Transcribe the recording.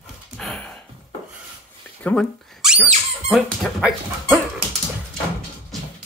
Come on. Come on.